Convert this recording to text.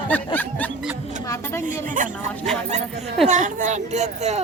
ಮಾತಾಡಂಗಿಲ್ಲ ನಾವು ಅಷ್ಟು.